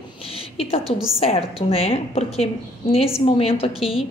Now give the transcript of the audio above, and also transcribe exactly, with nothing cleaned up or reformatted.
E tá tudo certo, né? Porque nesse momento aqui.